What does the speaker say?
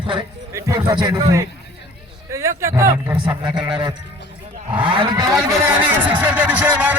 पुढचा चेंडू खेळून गवाणकर सामना करणार आहेत आणि गवाणकर यांनी सिक्सरच्या दिशेने मार.